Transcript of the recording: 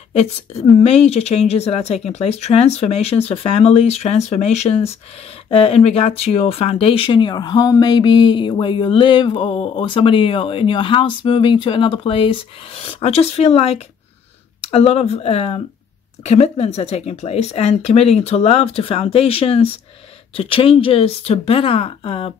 It's major changes that are taking place, transformations for families, transformations in regard to your foundation, your home, maybe where you live, or somebody in your house moving to another place. I just feel like a lot of commitments are taking place and committing to love, to foundations, to changes, to better